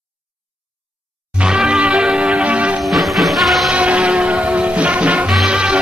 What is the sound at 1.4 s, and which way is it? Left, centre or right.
Music, centre.